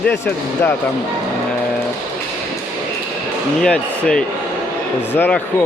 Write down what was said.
10, да, там м'яч цей зарахований.